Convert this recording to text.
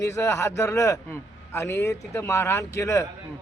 हात धरलं आणि तिथं मारहाण केलं.